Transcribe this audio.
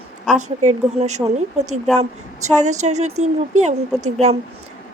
18 carat গহনা স্বর্ণে প্রতি গ্রাম 6603 rupee এবং প্রতি গ্রাম।